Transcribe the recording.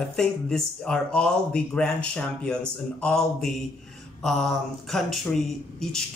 I think these are all the grand champions in all the country, each.